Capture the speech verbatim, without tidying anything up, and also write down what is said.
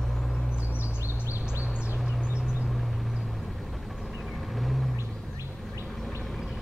(no speech)